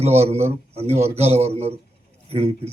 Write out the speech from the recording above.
వారు ఉన్నారు, అన్ని వర్గాల వారు ఉన్నారు. ఇక్కడ.